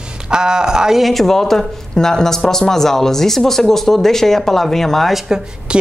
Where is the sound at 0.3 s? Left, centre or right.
Centre.